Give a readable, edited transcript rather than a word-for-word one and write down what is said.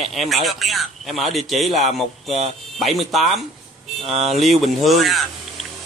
Em ở địa chỉ là 178 Liêu Bình Hương.